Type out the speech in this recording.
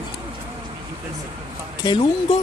Che è lungo.